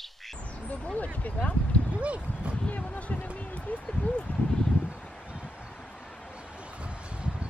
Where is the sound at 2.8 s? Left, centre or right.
Left.